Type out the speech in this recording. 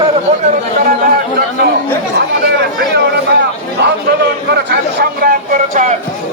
ভোটের অধিকার আদায়ের জন্য আমাদের প্রিয় নেতা আন্দোলন করেছেন, সংগ্রাম করেছেন।